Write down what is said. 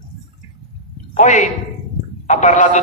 Poi ha parlato.